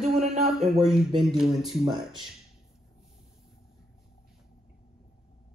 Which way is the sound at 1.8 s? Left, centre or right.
Centre.